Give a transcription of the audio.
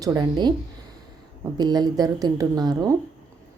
చూడండి, మా పిల్లలిద్దరూ తింటున్నారు.